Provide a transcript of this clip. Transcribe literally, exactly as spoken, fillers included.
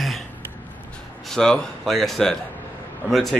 So, like I said, I'm gonna take